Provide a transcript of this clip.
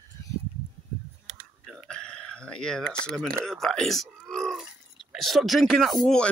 Yeah, that's lemon herb, that is. Stop drinking that water.